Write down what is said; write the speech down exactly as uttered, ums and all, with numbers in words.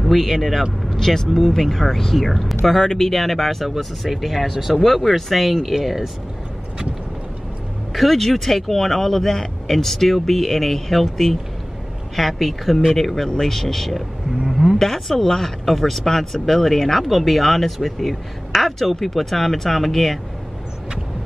We ended up just moving her here. For her to be down there by herself was a safety hazard. So what we're saying is, could you take on all of that and still be in a healthy, happy, committed relationship? Mm-hmm. That's a lot of responsibility. And I'm gonna be honest with you. I've told people time and time again,